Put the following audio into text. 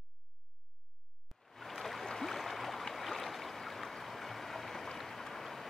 (no speech)